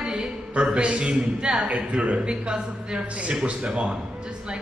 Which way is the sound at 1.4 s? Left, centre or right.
Centre.